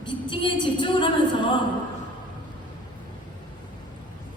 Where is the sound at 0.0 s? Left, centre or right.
Left.